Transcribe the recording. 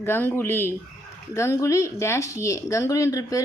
Ganguly. Ganguly dash ஏ. கங்குலின்ற பேர்.